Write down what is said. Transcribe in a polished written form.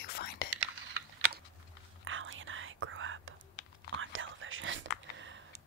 Find it. Allie and I grew up on television.